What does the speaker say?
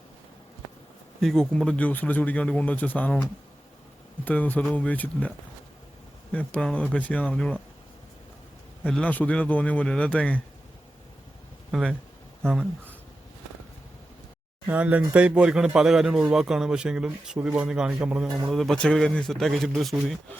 ഈ cucumber juice അടിച്ച് കുടിക്കാൻ വേണ്ടി കൊണ്ടുവച്ച സാധനമാണ്. ഇത്രയും ദിവസം ഉപയോഗിച്ചിട്ടില്ല. എപ്പോഴാണ് അതൊക്കെ ചെയ്യാൻ അറിഞ്ഞൂടാ. എല്ലാം ശ്രുതിനെ തോന്നിയ പോലെ അല്ലേ തേങ്ങ അല്ലേ ആണ്. ഞാൻ ലെങ്തായി പോയിരിക്കണ പല കാര്യങ്ങളും ഒഴിവാക്കുകയാണ്. പക്ഷേ എങ്കിലും ശ്രുതി പറഞ്ഞ് കാണിക്കാൻ പറഞ്ഞു. നമ്മളത് പച്ചക്കറി കരിഞ്ഞ് സെറ്റാക്കി വെച്ചിട്ടുണ്ട് ശ്രുതി.